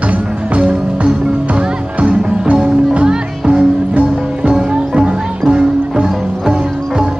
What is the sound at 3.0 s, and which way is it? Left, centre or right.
Music, centre.